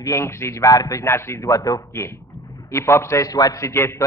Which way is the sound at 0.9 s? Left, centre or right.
Left.